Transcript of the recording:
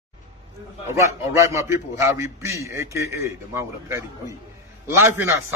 All right, my people. Harry B, aka the man with a pedigree. Life in Asaba.